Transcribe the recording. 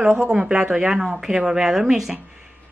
Los ojos como plato, ya no quiere volver a dormirse.